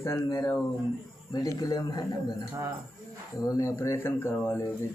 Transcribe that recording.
मेरा वो मेडिक्लेम है ना बना, हाँ। तो बोले ऑपरेशन करवा लो।